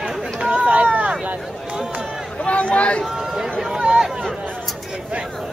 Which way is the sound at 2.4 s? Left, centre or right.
Left.